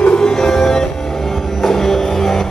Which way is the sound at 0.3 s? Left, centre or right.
Centre.